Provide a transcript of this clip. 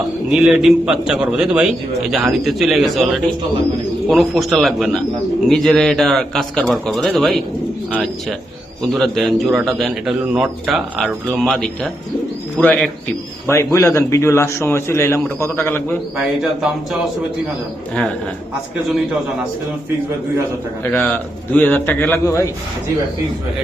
নিলে ডিম বাচ্চা করবো, তাই তো ভাই? জি ভাই। এই যে হাঁড়িতে চলে গেছে অলরেডি। পোস্টার লাগবে না। কোনো পোস্টার লাগবে না, নিজেরা এটা কাজ কারবার করবো, তাই তো ভাই? আচ্ছা বন্ধুরা দেন জোড়াটা দেন, এটা হলো নটটা আর ওটা হলো মাদিটা, পুরা অ্যাক্টিভ। ভাই বইলা দেন, ভিডিও লাস্ট সময় চলে এলাম, ওটা কত টাকা লাগবে? ভাই এটার দাম চাওয়া হচ্ছে ভাই 3000। হ্যাঁ হ্যাঁ। আজকের জন্য এটাও জান, আজকের জন্য ফিক্স ভাই 2000 টাকা। এটা 2000 টাকা লাগবে ভাই? জি ভাই, ফিক্স ভাই।